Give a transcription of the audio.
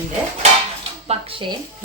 പക്ഷേ.